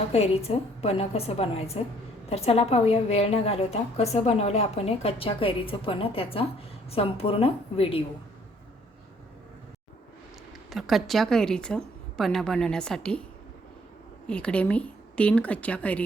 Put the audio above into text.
कैरीचं पन्हं कसं बनवायचं, तर चला पाहूया वेळ न घालवता कसं बनवलं आपण हे कच्च्या कैरीचं पन्हं, त्याचा संपूर्ण व्हिडिओ. तर कच्च्या कैरीचं पन्हं बनवण्यासाठी इकडे मी 3 कच्च्या कैरी.